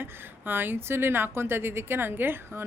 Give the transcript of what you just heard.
Insulin ಹಾಕ್ಕೊತ ಇದ್ದಿದ್ದಕ್ಕೆ ನನಗೆ.